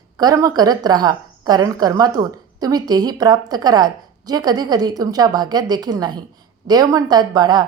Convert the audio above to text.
कर्म करत राहा, कारण कर्मातून तुम्ही तेही प्राप्त कराल जे कधीकधी तुमच्या भाग्यात देखील नाही. देव म्हणतात, बाळा.